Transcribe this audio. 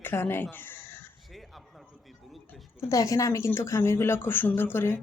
নেয়। তো দেখেন আমি কিন্তু খামিরগুলো খুব সুন্দর করে।